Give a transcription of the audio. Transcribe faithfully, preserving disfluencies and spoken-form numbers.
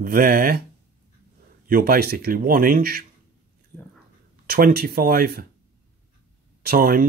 There, you're basically one inch, twenty-five times.